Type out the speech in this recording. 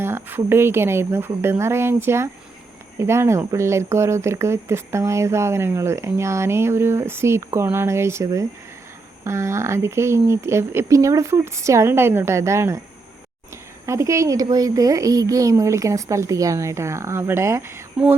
Food കഴിക്കാനായിരുന്നു. Food എന്ന് പറയാന്ന് വെച്ചാൽ ഇതാണ്, പിള്ളേർക്ക് ഓരോരുത്തർക്ക് വ്യത്യസ്തമായ സാധനങ്ങൾ. ഞാൻ ഒരു സ്വീറ്റ് കോണാണ് കഴിച്ചത്. അത് കഴിഞ്ഞിട്ട് പിന്നെ ഇവിടെ ഫുഡ് സ്റ്റാൾ ഉണ്ടായിരുന്നു കേട്ടോ, അതാണ്. അത് കഴിഞ്ഞിട്ട് പോയത് ഈ ഗെയിം കളിക്കുന്ന സ്ഥലത്തേക്കാണ് കേട്ടോ. അവിടെ 3